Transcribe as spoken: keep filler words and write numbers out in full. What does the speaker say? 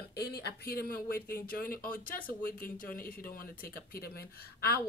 Any Apetamin weight gain journey or just a weight gain journey if you don't want to take Apetamin, I will.